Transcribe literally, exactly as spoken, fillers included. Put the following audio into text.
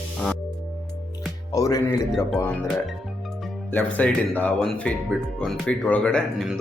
ಅವ್ರೇನು ಹೇಳಿದ್ರಪ್ಪ ಅಂದರೆ, ಲೆಫ್ಟ್ ಸೈಡಿಂದ ಒಂದು ಫೀಟ್ ಬಿಟ್ಟು, ಒಂದು ಫೀಟ್ ಒಳಗಡೆ ನಿಮ್ಮದು.